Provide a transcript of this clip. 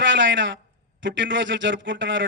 ఆయన పుట్టినరోజులు జరుపుకుంటున్నారు.